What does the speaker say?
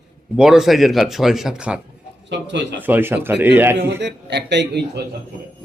বড় সাইজের খাট, 6-7 খাট। সব 6-7। 6-7 খাট, এই একই। আমাদের একটাই ওই 6-7 করে।